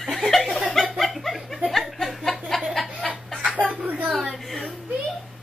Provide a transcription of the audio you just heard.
I'm going poopy.